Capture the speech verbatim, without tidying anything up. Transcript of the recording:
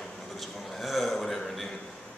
I look at your phone like, uh, whatever, and then.